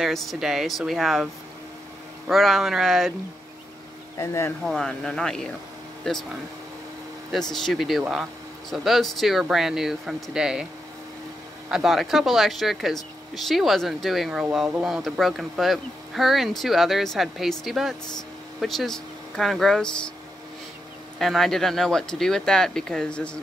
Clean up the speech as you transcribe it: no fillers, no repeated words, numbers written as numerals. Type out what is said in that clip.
Theirs today. So we have Rhode Island Red, and then, hold on, no, not you. This one. This is Shooby Doo Wah. So those two are brand new from today. I bought a couple extra because she wasn't doing real well, the one with the broken foot. Her and two others had pasty butts, which is kind of gross. And I didn't know what to do with that because this is